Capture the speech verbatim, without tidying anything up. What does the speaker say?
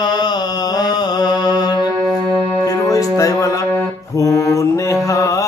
फिर वो स्थायी वाला हो निहार।